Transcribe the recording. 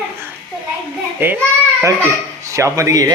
ए okay, शॉपमध्ये गेले.